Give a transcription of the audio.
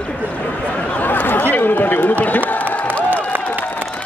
के हुनुपर्थ्यो? हुनुपर्थ्यो।